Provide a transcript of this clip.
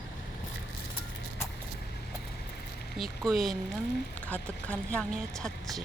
입구에 있는 가득한 향의 찻집.